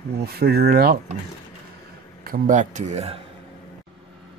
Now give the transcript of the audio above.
We'll figure it out and come back to you.